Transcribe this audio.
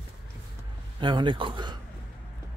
Nema nikog.